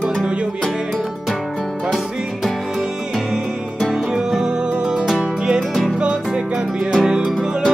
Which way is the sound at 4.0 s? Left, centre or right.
Centre.